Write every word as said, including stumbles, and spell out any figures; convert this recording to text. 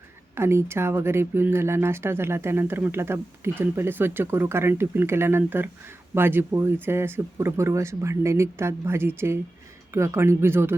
आणि चहा वगैरे पिऊन झाला, नाश्ता झाला. त्यानंतर म्हटलं आता किचन पहिले स्वच्छ करू, कारण टिफिन केल्यानंतर भाजी पोळीचे असे भरपूर असे भांडे निघतात भाजीचे किंवा कणिक भिजवतो.